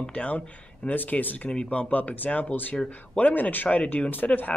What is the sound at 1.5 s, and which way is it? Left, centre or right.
Speech, centre.